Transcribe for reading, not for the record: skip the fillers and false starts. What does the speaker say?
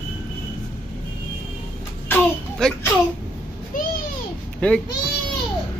Hey.